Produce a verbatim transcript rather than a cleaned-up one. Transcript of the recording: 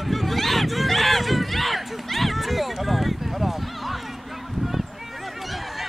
Cut off, cut off.